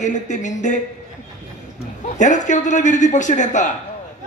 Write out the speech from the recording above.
गेले ते मिंधे, त्यानंच केलं तुला विरोधी पक्ष नेता.